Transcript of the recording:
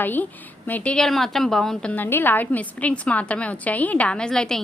Material మాత్రం బాగుంటుందండి. Light misprints మాత్రమే వచ్చాయి. డ్యామేజ్లు అయితే.